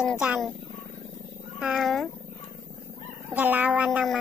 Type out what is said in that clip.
Dyan ang galawan ng